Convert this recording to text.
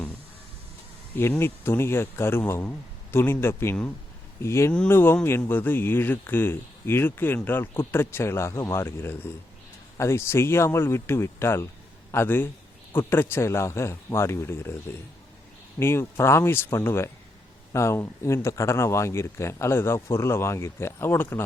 எண்ணித் துணிக கருமம் துணிந்த பின் எண்ணுவம் என்பது இழுக்கு. இழுக்கு என்றால் குற்றச் செயலாக மாறுகிறது. அதை செய்யாமல் விட்டுவிட்டால் அது குற்றச் செயலாக மாறிவிடுகிறது. நீ ப்ராமிஸ் பண்ணுவ, நான் இந்த கடனை வாங்கியிருக்கேன் அல்லது ஏதாவது பொருளை வாங்கியிருக்கேன், உனக்கு நான்.